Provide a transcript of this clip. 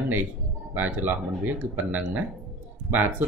នេះបាទចន្លោះមិនវាគឺប៉ុណ្ណឹងណាបាទ។